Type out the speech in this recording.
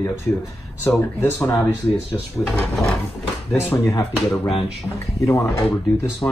Too. So this one obviously is just with your thumb. This one you have to get a wrench. You don't want to overdo this one.